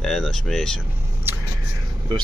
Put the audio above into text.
Nie no, śmieję się. Już.